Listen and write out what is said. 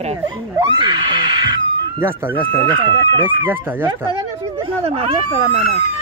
Ya está, ya está, ya está. ¿Ves? Ya está, ya está. Ya no sientes nada más, ya está la mano.